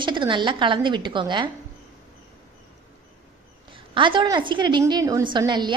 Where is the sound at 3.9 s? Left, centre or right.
Centre.